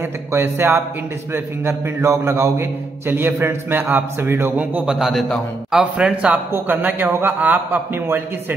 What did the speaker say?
तो कैसे आप in display fingerprint lock लगाओगे, चलिए फ्रेंड्स मैं आप सभी लोगों को बता देता हूं। अब फ्रेंड्स आपको करना क्या होगा, आप अपने मोबाइल की